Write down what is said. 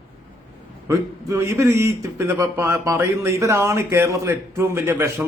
ഇവർ ഈ പിന്നെ പറയുന്ന ഇവരാണ് കേരളത്തിലെ ഏറ്റവും വലിയ വിഷം.